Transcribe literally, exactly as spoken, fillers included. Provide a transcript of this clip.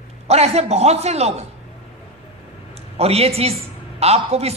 और ऐसे बहुत से लोग हैं। और ये चीज आपको भी।